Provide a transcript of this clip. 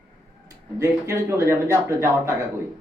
দেশ ছেড়ে চলে যাবেন যে আপনার যাওয়ার টাকা কই?